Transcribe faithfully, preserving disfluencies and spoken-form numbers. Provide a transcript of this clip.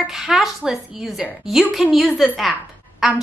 A cashless user, you can use this app. I'm